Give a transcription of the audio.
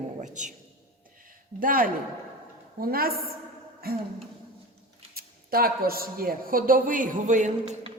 Далі у нас також є ходовий гвинт.